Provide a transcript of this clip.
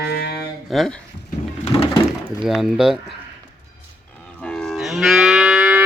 2.